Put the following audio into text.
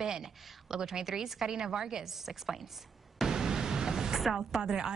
Been. Local 23's Karina Vargas explains. South Padre.